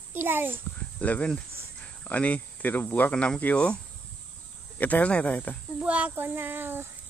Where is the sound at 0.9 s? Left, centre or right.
Centre.